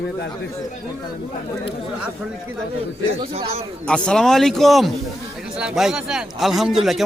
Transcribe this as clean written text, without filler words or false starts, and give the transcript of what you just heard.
আসসালামু আলাইকুম ভাই। আলহামদুলিল্লাহ।